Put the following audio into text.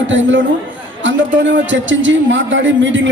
టైంలోనూ అందరితోనే చర్చించి మాట్లాడి మీటింగ్.